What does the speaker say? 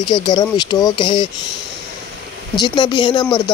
है, गरम स्टॉक है, जितना भी है ना मर्दा।